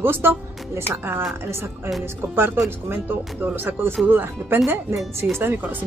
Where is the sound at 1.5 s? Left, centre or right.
Right.